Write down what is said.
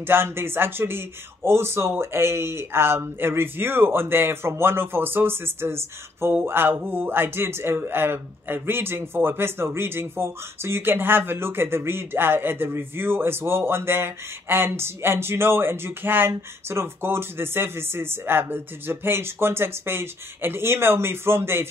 Done. There's actually also a review on there from one of our soul sisters for who I did a reading for, a personal reading for. So you can have a look at the review as well on there, and you know, and you can sort of go to the services, to the page, contacts page, and email me from there if